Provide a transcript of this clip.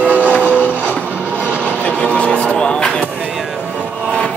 Tem muito gestual, né?